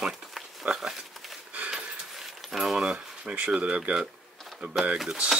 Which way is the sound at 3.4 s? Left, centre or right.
Right.